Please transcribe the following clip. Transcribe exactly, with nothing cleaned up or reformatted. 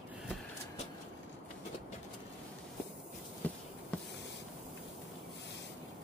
(no speech)